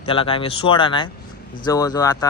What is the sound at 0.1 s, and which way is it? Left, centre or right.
A man's voice, centre.